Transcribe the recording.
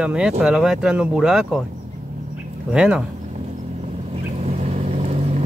Ela vai entrar no buraco, ó. Tá vendo?